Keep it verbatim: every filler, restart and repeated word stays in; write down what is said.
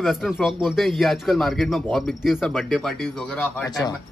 Western frock बोलते हैं, ये आजकल मार्केट में बहुत बिकती है sir, birthday parties वगैरह हर टाइम।